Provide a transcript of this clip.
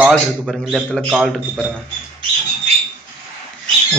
கால் இருக்குது பாருங்கள், இந்த இடத்துல கால் இருக்குது பாருங்கள்.